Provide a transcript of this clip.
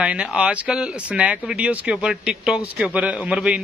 है। आजकल snack videos के ऊपर, टिकटॉक्स के ऊपर उमर भाई।